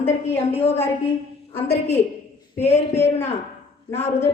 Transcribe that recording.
అందరికీ, ఎండిఓ గారికి, అందరికీ పేరు పేరున నా హృదయ.